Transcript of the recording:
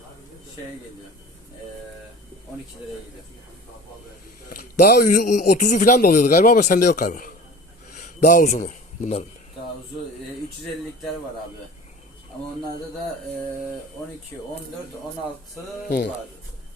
Şeye geliyor. 12 liraya geliyor. Daha 30'u falan da oluyordu galiba ama sende yok galiba. Daha uzunu bunların. Daha uzun 350'likler var abi. Ama onlarda da 12, 14, 16 var.